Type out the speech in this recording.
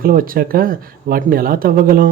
వచ్చాక వాటిని ఎలా తవ్వగలం?